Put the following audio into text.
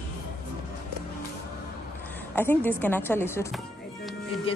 I think this can actually suit. You get.